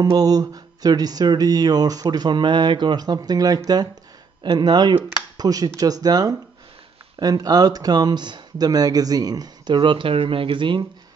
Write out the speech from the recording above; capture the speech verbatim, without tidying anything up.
Normal thirty thirty or forty-four mag or something like that. And now you push it just down and out comes the magazine, the rotary magazine.